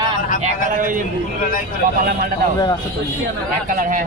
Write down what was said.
এক কালার ওই কপালা মালটা দাও, এক কালার। হ্যাঁ।